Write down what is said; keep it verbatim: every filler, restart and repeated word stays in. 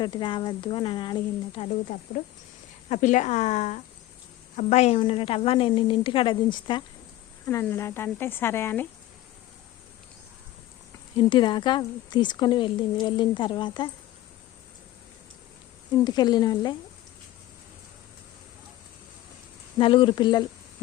రావద్దు అని అడిగిందట. అడుగుతప్పుడు ఆ పిల్ల ఆ అబ్బాయి ఏమన్నాడట, అవ్వ నేను నిన్ను ఇంటికాడ దించుతా అని అన్నాడట. అంటే సరే అని ఇంటి దాకా తీసుకొని వెళ్ళింది. వెళ్ళిన తర్వాత ఇంటికి వెళ్ళిన వాళ్ళే నలుగురు పిల్లలు.